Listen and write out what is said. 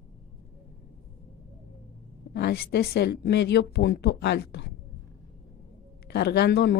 Este es el medio punto alto, cargando.